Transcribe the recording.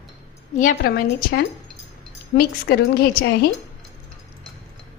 याप्रमाणे छान मिक्स करून घ्यायचे आहे.